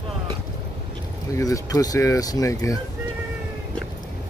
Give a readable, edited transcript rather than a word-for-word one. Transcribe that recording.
Look at this pussy ass nigga.